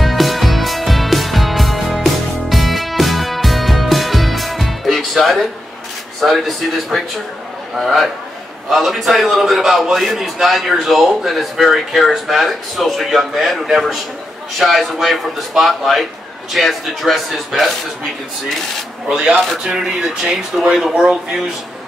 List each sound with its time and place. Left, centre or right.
0.0 s music: centre
6.2 s a man's voice: centre
19.0 s speech: right
19.3 s a man's voice: centre
19.6 s a man's voice: centre